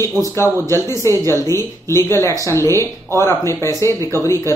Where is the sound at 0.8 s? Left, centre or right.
Left.